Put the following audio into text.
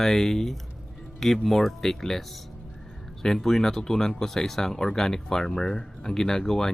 Ay give more, take less. So yan po yung natutunan ko sa isang organic farmer. Ang ginagawa